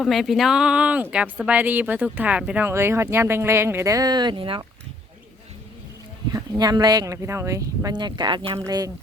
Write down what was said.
พ่อแม่พี่น้องกับสบายดีเพื่อทุกฐานพี่น้องเอ้ยฮอดยามแรงๆเลยเด้อนี่เนาะ ยามแรงเลยพี่น้องเอ้ยบรรยากาศยามแรง